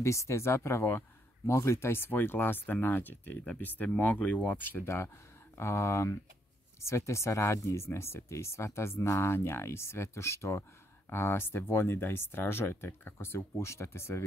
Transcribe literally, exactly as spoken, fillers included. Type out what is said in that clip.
Biste zapravo mogli taj svoj glas da nađete i da biste mogli uopšte da um, sve te saradnje iznesete i sva ta znanja i sve to što a, ste voljni da istražujete kako se upuštate sve.